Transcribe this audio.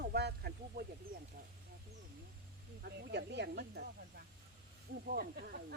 ว่าคันผู้บ่อยากเลี้ยงก็ว่าผู้เนาะ คันผู้อยากเลี้ยงมันก็ พร้อมขาย